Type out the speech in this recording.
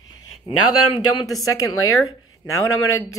Now that I'm done with the second layer, now what I'm going to